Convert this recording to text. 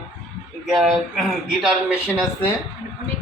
Guitar machine আছে।